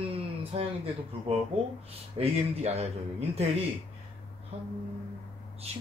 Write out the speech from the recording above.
사양인데도 불구하고 AMD, 아니, 저기 인텔이 한